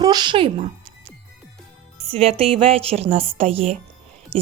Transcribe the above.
Грошима. Святий вечір настає.